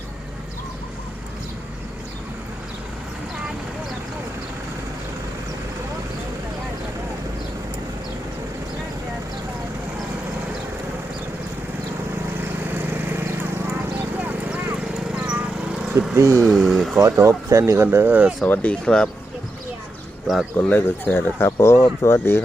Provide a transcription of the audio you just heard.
คลิปนี้ขอจบแค่นี้ก่อนเด้อสวัสดีครับ ฝากกดไลค์กดแชร์นะครับผม สวัสดี